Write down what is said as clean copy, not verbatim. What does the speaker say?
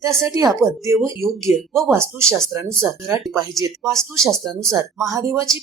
त्यासाठी आपण देव योग्य व वास्तुशास्त्रानुसार घरात पाहिजेत. वास्तुशास्त्रानुसार महादेवाची.